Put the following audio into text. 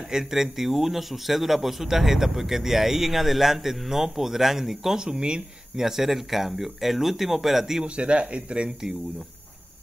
El 31 su cédula por su tarjeta, porque de ahí en adelante no podrán ni consumir ni hacer el cambio. El último operativo será el 31.